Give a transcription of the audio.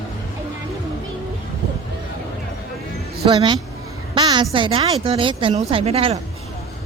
ไองานที่มันวิ่ง สวยไหม ป้าใส่ได้ตัวเล็กแต่หนูใส่ไม่ได้หรอก